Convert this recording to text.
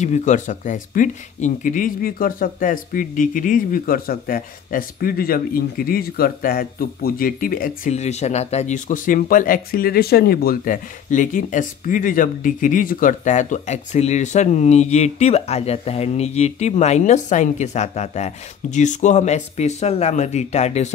भी कर सकता है, स्पीड इंक्रीज भी कर सकता है, स्पीड डिक्रीज भी कर सकता है। स्पीड जब इंक्रीज करता है तो पॉजिटिव एक्सीलरेशन आता है, जिसको सिंपल एक्सीलरेशन ही बोलते हैं। लेकिन स्पीड जब डिक्रीज करता है तो एक्सीलरेशन निगेटिव आ जाता है, negative minus sign के साथ आता है, जिसको हम स्पेशल नाम रिटार्डेशन।